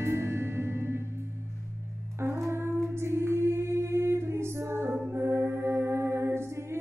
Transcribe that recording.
I'm deeply submerged.